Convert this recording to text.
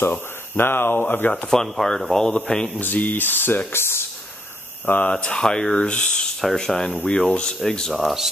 So now I've got the fun part of all of the paint and Z6, tires, tire shine, wheels, exhaust.